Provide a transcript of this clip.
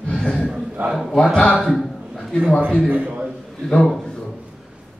Watatu, lakini wa pili kidogo kidogo.